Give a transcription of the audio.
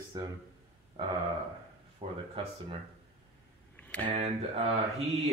System for the customer. And he